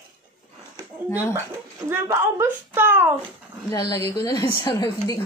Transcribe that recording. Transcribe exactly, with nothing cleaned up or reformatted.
Na, Di ba ubos to? Lalagay ko na lang sa ref. Di ko.